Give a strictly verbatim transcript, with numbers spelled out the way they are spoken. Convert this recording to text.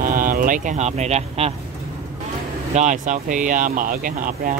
À, lấy cái hộp này ra ha. Rồi sau khi à, mở cái hộp ra.